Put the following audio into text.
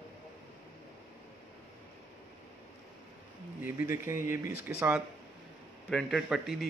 ये भी देखें, ये भी इसके साथ प्रिंटेड पट्टी दी।